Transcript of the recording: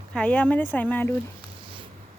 ขายาวไม่ได้ใส่มาดูดิ